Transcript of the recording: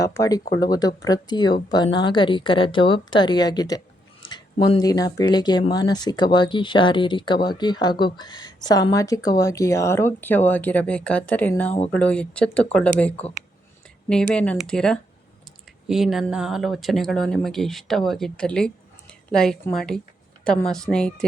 ಕಾಪಾಡಿಕೊಳ್ಳುವುದು ಪ್ರತಿಯೊಬ್ಬ ನಾಗರಿಕರ ಜವಾಬ್ದಾರಿಯಾಗಿದೆ. ಮುಂದಿನ ಪೀಳಿಗೆ ಮಾನಸಿಕವಾಗಿ, ಶಾರೀರಿಕವಾಗಿ ಹಾಗೂ ಸಾಮಾಜಿಕವಾಗಿ ಆರೋಗ್ಯವಾಗಿರಬೇಕಾದರೆ ನಾವುಗಳು ಎಚ್ಚೆತ್ತುಕೊಳ್ಳಬೇಕು. ನೀವೇನಂತೀರಾ? ಈ ನನ್ನ ಆಲೋಚನೆಗಳು ನಿಮಗೆ ಇಷ್ಟವಾಗಿದ್ದಲ್ಲಿ ಲೈಕ್ ಮಾಡಿ, ತಮ್ಮ ಸ್ನೇಹಿತರಿಗೆ.